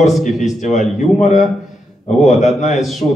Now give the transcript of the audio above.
Фестиваль юмора. Вот, одна из шуток.